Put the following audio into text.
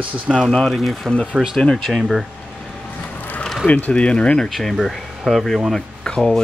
This is now knotting you from the first inner chamber into the inner inner chamber, however you want to call